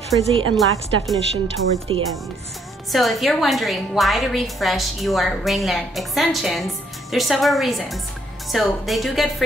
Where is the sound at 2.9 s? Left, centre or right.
Centre.